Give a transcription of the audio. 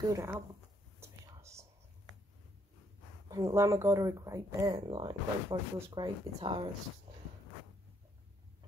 Good album, to be honest. And Lamb of God are a great band, like great vocalist, great guitarist.